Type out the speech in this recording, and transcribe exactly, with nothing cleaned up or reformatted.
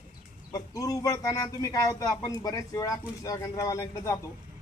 पण तूर उबळताना तुम्ही काय होतं, आपण बऱ्याच वेळा कृषी सेवा केंद्रावाल्यांकडे जातो.